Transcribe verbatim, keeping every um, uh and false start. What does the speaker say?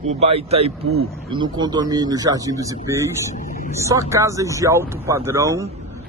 O Baitaipu e no condomínio Jardim dos Ipês. Só casas de alto padrão.